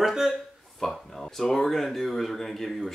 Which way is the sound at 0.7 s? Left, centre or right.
Centre.